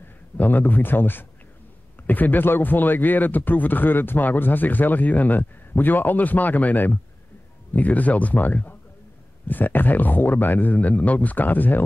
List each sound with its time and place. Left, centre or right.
0.4 s speech: left